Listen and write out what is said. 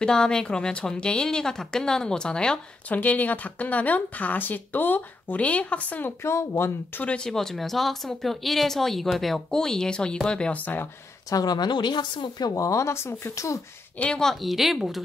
그 다음에 그러면 전개 1, 2가 다 끝나는 거잖아요. 전개 1, 2가 다 끝나면 다시 또 우리 학습 목표 1, 2를 집어주면서 학습 목표 1에서 이걸 배웠고 2에서 이걸 배웠어요. 자, 그러면 우리 학습 목표 1, 학습 목표 2, 1과 2를 모두